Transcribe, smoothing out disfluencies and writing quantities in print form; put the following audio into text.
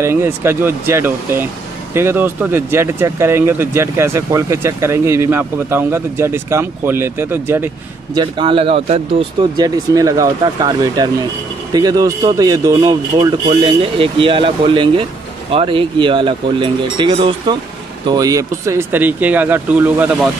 करेंगे इसका जो जेड होते हैं, ठीक है दोस्तों। जो जेड चेक करेंगे तो जेड कैसे खोल के चेक करेंगे ये भी मैं आपको बताऊंगा। तो जेड इसका हम खोल लेते हैं। तो जेड कहाँ लगा होता है दोस्तों, जेड इसमें लगा होता है कार्बोरेटर में, ठीक है दोस्तों। तो ये दोनों बोल्ट खोल लेंगे, एक ये वाला खोल लेंगे और एक ये वाला खोल लेंगे, ठीक है दोस्तों। तो ये उससे इस तरीके का अगर टूल होगा तो बहुत।